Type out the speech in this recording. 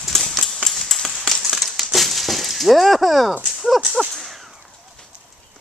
Yeah!